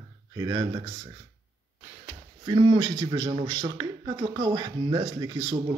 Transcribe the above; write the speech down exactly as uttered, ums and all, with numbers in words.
خلال داك الصيف. فين ما مشيتي في الجنوب الشرقي غتلقى واحد الناس اللي كيصوبوا.